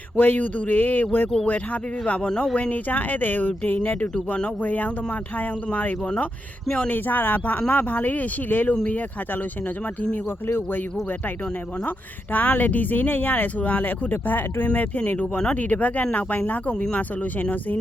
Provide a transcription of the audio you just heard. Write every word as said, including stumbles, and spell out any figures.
ဝယ်ယူသူတွေဝယ်ကိုဝယ်ထားပေးပေးပါပေါ့နော်ဝယ်နေကျဧည့်သည်တွေနဲ့တူတူပေါ့နော်ဝယ်ရောင်းသမားထားရောင်းသမားတွေပေါ့နော်မျှော်နေကြတာဘာအမဘာလေးတွေရှိလဲလို့မေးတဲ့ခါကျလို့ရှိရင်တော့ကျွန်မဒီမြေကွက်ကလေးကိုဝယ်ယူဖို့ပဲတိုက်တွန်းနေပေါ့နော်ဒါကလည်းဒီဈေးနဲ့ရတယ်ဆိုတာကလည်းအခုတပတ်အတွင်းပဲဖြစ်နေလို့ပေါ့နော်ဒီတပတ်ကနောက်ပိုင်းလကုန်ပြီးမှဆိုလို့ရှိရင်တော့ဈေး